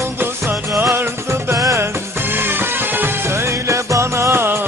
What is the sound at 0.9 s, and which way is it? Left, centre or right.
Music, right.